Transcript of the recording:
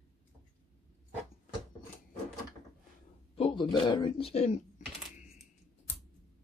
Put the bearings in.